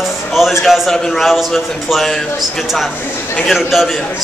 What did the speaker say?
All these guys that I've been rivals with and play, it's a good time. And get a W.